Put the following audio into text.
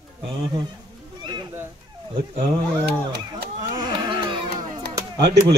ആഹാ. അടിപൊളി.